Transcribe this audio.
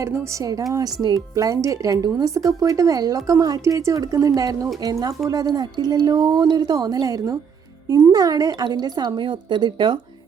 ഷെടാ, snake plant 2-3 ദിവസമൊക്കെ പോയിട്ട് വെള്ളമൊക്കെ മാറ്റി വെച്ച് കൊടുക്കുന്നുണ്ടായിരുന്നു. എന്നാൽ പോലും അത് നട്ടില്ലല്ലോ എന്നൊരു തോന്നലായിരുന്നു. ഇന്നാണ് അതിന്റെ സമയം ഒത്തത് കേട്ടോ.